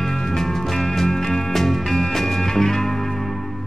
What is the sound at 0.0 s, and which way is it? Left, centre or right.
Music, centre.